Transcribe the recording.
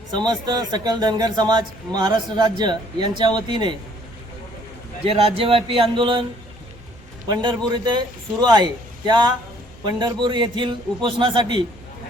समस्त सकल धनगर समाज महाराष्ट्र राज्य यांच्या वतीने जे राज्यव्यापी आंदोलन पंढरपूर येथे सुरू आहे, त्या पंढरपूर येथील उपोषणासाठी.